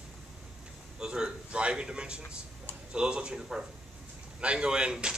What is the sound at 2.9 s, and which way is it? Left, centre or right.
Speech, centre.